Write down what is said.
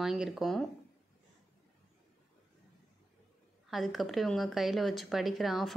வாங்கியிருக்கோம். அதுக்கப்புறம் இவங்க கையில் வச்சு படிக்கிற ஆஃப்.